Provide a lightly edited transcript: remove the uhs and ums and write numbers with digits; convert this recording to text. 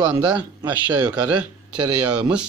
Şu anda aşağı yukarı tereyağımız.